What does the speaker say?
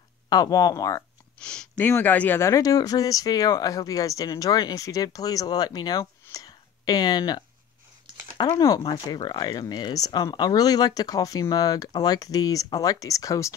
at Walmart. But anyway, guys, yeah, that'll do it for this video. I hope you guys did enjoy it. And if you did, please let me know. And I don't know what my favorite item is. I really like the coffee mug. I like these. I like these coasters.